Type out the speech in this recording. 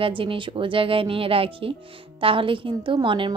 জিনিস ও জায়গায় নিয়ে রাখি, তাহলে কিন্তু মনের।